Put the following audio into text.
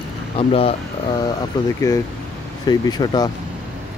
আমরা আপনাদেরকে সেই বিষয়টা।